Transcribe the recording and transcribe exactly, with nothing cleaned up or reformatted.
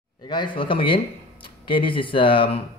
Hey guys, welcome again. Okay, this is um.